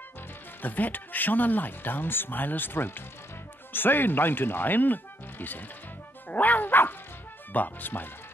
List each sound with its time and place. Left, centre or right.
0.6 s speech: left